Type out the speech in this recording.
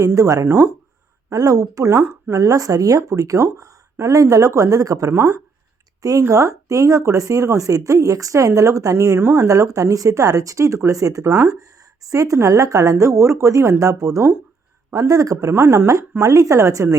வெந்து வரணும். நல்லா உப்புலாம் நல்லா சரியாக பிடிக்கும். நல்லா இந்த அளவுக்கு வந்ததுக்கப்புறமா தேங்காய் கூட சீரகம் சேர்த்து எக்ஸ்ட்ரா எந்த அளவுக்கு தண்ணி வேணுமோ அந்த அளவுக்கு தண்ணி சேர்த்து அரைச்சிட்டு இதுக்குள்ளே சேர்த்துக்கலாம். சேர்த்து நல்லா கலந்து ஒரு கொதி வந்தால் போதும். வந்ததுக்கப்புறமா நம்ம மல்லித்தழை வச்சுருந்தோம்.